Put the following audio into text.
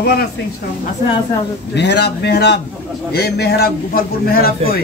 মেহরাব, মেহরাব, এই মেহরাব, গোপালপুর মেহরাব কই?